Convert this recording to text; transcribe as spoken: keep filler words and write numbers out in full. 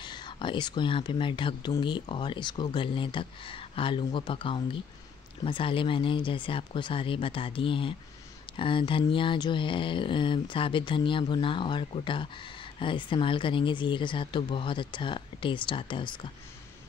और इसको यहाँ पे मैं ढक दूँगी और इसको गलने तक आलू को पकाऊँगी। मसाले मैंने जैसे आपको सारे बता दिए हैं। धनिया जो है, साबित धनिया भुना और कुटा इस्तेमाल करेंगे ज़ीरे के साथ तो बहुत अच्छा टेस्ट आता है उसका।